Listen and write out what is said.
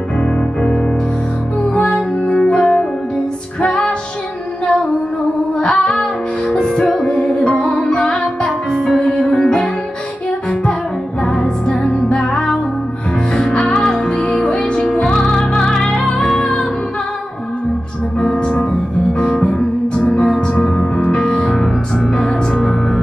When the world is crashing down, oh, I will throw it on my back for you. And when you're paralyzed and bound, I'll be waging war, my love, my into the night, to the night, into the night, to the night, into the night, to the night.